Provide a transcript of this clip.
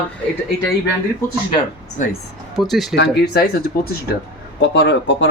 এটা এই ব্র্যান্ডের 25 litre size. 25 litre. টাঙ্কির সাইজ হচ্ছে 25 লিটার। কপার।